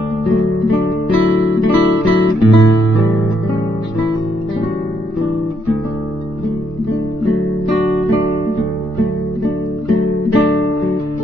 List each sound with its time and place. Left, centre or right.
1.1 s guitar: left
10.0 s music: left